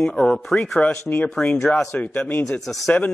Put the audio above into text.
Or pre-crushed neoprene drysuit. That means it's a 7